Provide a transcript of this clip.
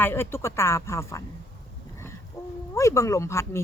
เอ้ยตุ๊กตาพาฝัน โอ้ยเบิ่งลมพัดมี